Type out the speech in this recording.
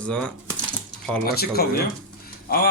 Daha parlak Açık kalıyor. Ama